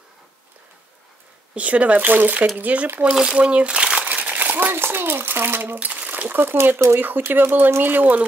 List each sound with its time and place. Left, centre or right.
1.5 s speech: right
3.1 s speech: centre
3.3 s crumpling: right
4.4 s a sound: right
4.7 s a child's voice: right
5.8 s a sound: right
6.4 s speech: right
7.9 s speech: right